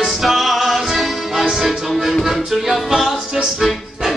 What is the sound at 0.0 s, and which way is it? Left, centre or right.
Music, centre.